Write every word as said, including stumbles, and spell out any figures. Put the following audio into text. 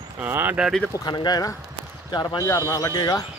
ہاں، ڈیڈی تے بھکھا ننگا ہے نا، چار پنج ہزار نال لگے گا۔